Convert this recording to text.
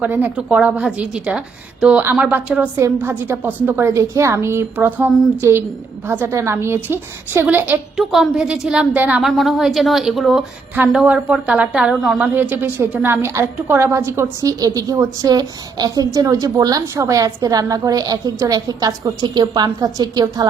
করেন একটু কড়া ভাজি যেটা, তো আমার বাচ্চারাও সেম ভাজিটা পছন্দ করে দেখে আমি প্রথম যেই ভাজাটা নামিয়েছি সেগুলো একটু কম ভেজেছিলাম। দেন আমার মনে হয় যেন এগুলো ঠান্ডা হওয়ার পর কালারটা আরও নর্মাল হয়ে যাবে, সেই জন্য আমি আরেকটু কড়া ভাজি করছি। এদিকে হচ্ছে এক একজন, ওই যে বললাম সবাই আজকে রান্নাঘরে এক একজন এক এক কাজ করছে, কেউ পান খাচ্ছে, কেউ থালা।